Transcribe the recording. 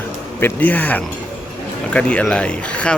เป็ดย่าง แล้วก็นี่อะไรข้าว